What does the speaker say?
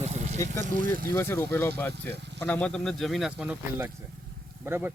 એક જ દિવસે રોપેલો ભાત છે, પણ આમાં તમને જમીન આસમાનનો ફેર લાગશે, બરાબર?